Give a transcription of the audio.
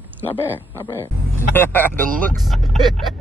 Not bad, not bad. The looks.